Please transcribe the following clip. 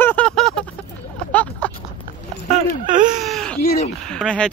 Get him! Get him! Gonna head.